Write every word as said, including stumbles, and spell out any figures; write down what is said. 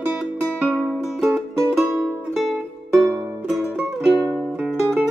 (no speech)